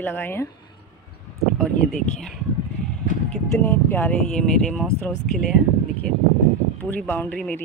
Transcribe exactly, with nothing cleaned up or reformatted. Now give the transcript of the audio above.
लगाए हैं। और ये देखिए कितने प्यारे ये मेरे मॉस रोज़ खिले हैं। देखिए पूरी बाउंड्री मेरी।